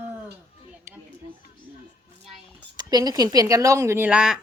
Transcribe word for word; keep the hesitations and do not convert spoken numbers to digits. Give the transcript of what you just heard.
เปลี่ยนกัน เปลี่ยนก็ขึ้นเปลี่ยนกันลงอยู่นี่ละ